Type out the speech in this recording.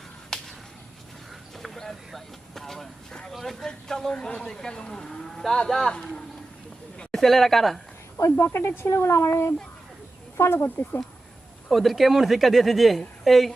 যা যা। ছেলেরা কারা? ওই বকেটের ছেলেগুলো আমার ফলো করতেছে। ওদের কেমন শিক্ষা দিয়েছে যে এই।